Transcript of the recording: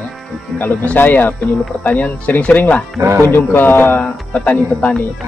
Kalau bisa ya penyuluh pertanian sering-sering lah berkunjung ke petani-petani.